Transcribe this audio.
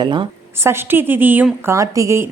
Sashti திதியும் Karthigai.